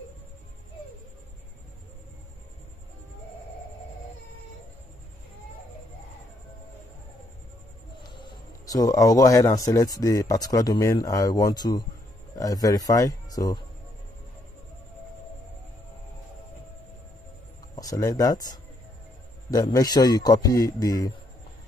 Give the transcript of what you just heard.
So I'll go ahead and select the particular domain I want to verify. So I'll select that. Then make sure you copy the